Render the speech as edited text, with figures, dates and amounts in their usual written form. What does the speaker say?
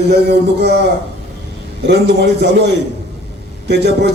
ज्या निवडणुका रणधुमाळी चालू आहे त्याच्या.